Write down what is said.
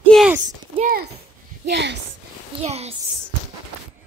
Yes! Yes! Yes! Yes!